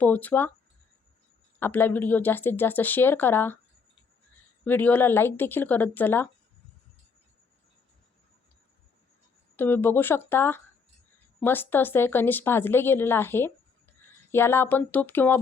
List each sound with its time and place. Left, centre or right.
0.0 s a woman's voice: centre
1.5 s a woman's voice: centre
4.6 s a woman's voice: centre
9.6 s a woman's voice: centre